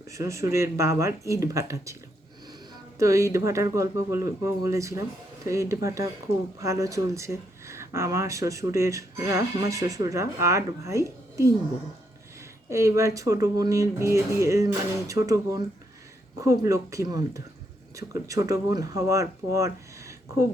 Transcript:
শ্বশুরের বাবার ইটভাটা ছিল। তো ইটভাটার গল্প বলবো বলেছিলাম। তো ইটভাটা খুব ভালো চলছে। আমার শ্বশুররা 8 ভাই 3 বোন। এইবার ছোটো বোনের বিয়ে দিয়ে, মানে ছোটো বোন খুব লক্ষ্মীমন্ত। ছোটো বোন হওয়ার পর খুব।